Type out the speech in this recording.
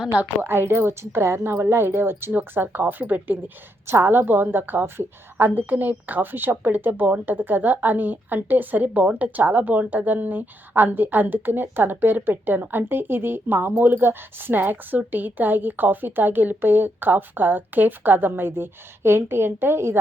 నాకు ఐడియా వచ్చింది, ప్రేరణ వల్ల ఐడియా వచ్చింది. ఒకసారి కాఫీ పెట్టింది, చాలా బాగుంది ఆ కాఫీ. అందుకనే కాఫీ షాప్ పెడితే బాగుంటుంది కదా అని అంటే, సరే బాగుంటుంది, చాలా బాగుంటుందని అంది. అందుకనే తన పేరు పెట్టాను. అంటే ఇది మామూలుగా స్నాక్స్, టీ తాగి కాఫీ తాగి వెళ్ళిపోయే కేఫ్ కాదమ్మా ఇది. ఏంటి అంటే ఇది.